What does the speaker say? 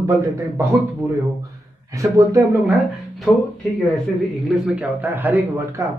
बल देते हैं, बहुत बुरे हो, ऐसे बोलते हैं हम लोग ना। तो ठीक है, ऐसे भी इंग्लिश में क्या होता है, हर एक वर्ड का।